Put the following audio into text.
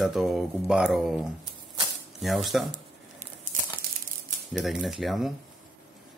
Το κουμπάρο Νιάουστα για τα γενέθλιά μου.